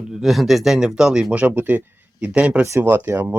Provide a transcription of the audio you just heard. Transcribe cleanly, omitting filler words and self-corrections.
десь день невдалий, може бути і день працювати, а